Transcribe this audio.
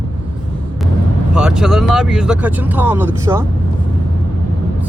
Parçaların abi yüzde kaçını tamamladık şu an?